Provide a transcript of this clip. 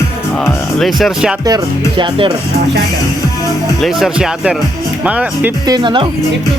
Laser shutter. Shutter. Shutter. Laser shutter. Mga 15 ano? 15.